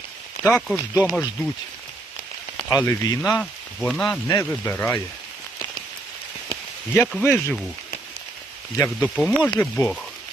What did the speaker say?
Також дома ждуть. Але війна, вона не вибирає. Як виживу, як допоможе Бог.